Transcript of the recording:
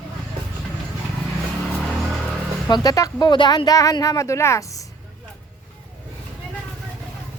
Huwag tatakbo, dahan-dahan ha, madulas.